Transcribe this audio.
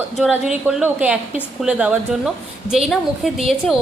জোরাজুরি করলো ওকে এক পিস খুলে দেওয়ার জন্য, যেই না মুখে দিয়েছে ও।